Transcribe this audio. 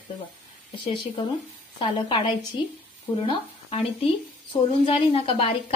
अशी अशी करून सालं काढायची पूर्ण आणि ती सोलून झाली ना का बारीक.